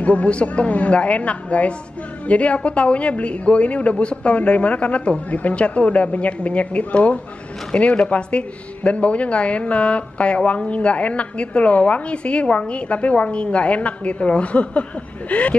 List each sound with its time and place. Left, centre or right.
0.0 s speech: left